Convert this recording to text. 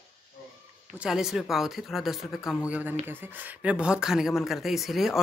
वो 40 रुपये पाव थे, थोड़ा 10 रुपये कम हो गया, पता नहीं कैसे। मेरा बहुत खाने का मन करता है इसीलिए। और।